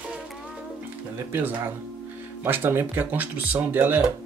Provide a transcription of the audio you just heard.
Ela é pesada. Mas também porque a construção dela é